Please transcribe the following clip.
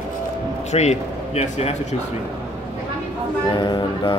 Three. Yes, you have to choose three. And